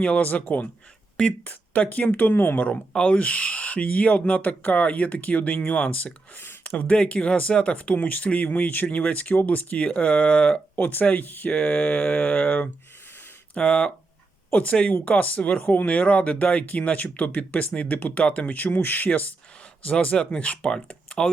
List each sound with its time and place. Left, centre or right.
0.0 s speech: left
3.0 s speech: left
7.0 s speech: left
10.8 s speech: left
13.6 s speech: centre
14.5 s speech: left
18.2 s speech: left
18.5 s speech: left
19.8 s speech: left